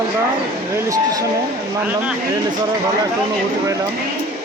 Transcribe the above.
Rail স্টেশনে নামলাম, রেলে চড়ার ভালো একটা অনুভূতি পাইলাম।